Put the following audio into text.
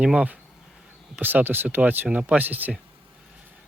Знімав, описати ситуацію на пасіці.